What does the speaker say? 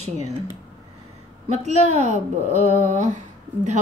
मतलब।